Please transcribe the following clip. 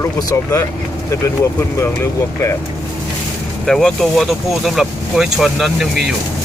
ลูกผสมนะจะเป็นวัวพื้นเมืองหรือวัวแกลบ แต่ว่าตัววัวตัวผู้สำหรับกล้วยชนนั้นยังมีอยู่